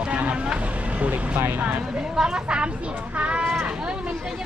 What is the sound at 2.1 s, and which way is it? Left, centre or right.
Speech, centre.